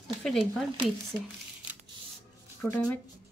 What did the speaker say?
और फिर एक बार बीच से। टोटल में।